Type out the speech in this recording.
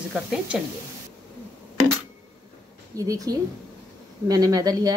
करते हैं। चलिए, ये देखिए मैंने मैदा लिया।